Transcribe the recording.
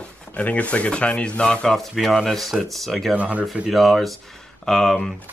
I think it's like a Chinese knockoff, to be honest. It's, again, $150.